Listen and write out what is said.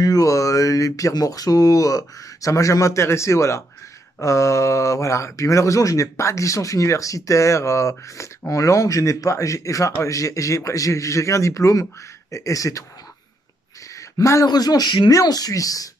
Les pires morceaux, ça m'a jamais intéressé, voilà. Voilà. Puis malheureusement, je n'ai pas de licence universitaire en langue, je n'ai pas, enfin, j'ai qu'un diplôme et c'est tout. Malheureusement, je suis né en Suisse.